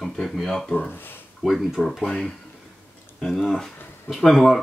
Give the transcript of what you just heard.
Come pick me up or waiting for a plane. And I spent a lot of